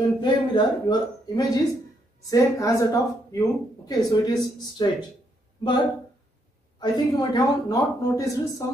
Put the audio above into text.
In plane mirror, your image is same as that of you. Okay, so it is straight. But I think you might have not noticed some.